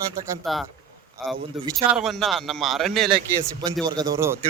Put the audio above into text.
ಅಂತಕ್ಕಂಥ ಒಂದು ವಿಚಾರವನ್ನ ನಮ್ಮ ಅರಣ್ಯ ಇಲಾಖೆಯ ಸಿಬ್ಬಂದಿ ವರ್ಗದವರು.